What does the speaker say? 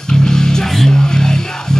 Just know that nothing.